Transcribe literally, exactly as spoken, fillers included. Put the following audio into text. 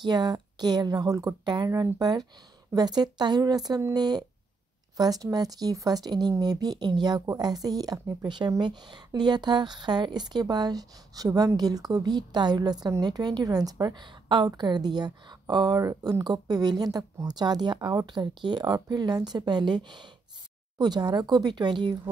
किया के एल राहुल को टेन रन पर। वैसे ताहिरुल असलम ने फर्स्ट मैच की फर्स्ट इनिंग में भी इंडिया को ऐसे ही अपने प्रेशर में लिया था। खैर, इसके बाद शुभम गिल को भी ताहिरुल असलम ने ट्वेंटी रन्स पर आउट कर दिया और उनको पवेलियन तक पहुंचा दिया आउट करके। और फिर लंच से पहले पुजारा को भी ट्वेंटी।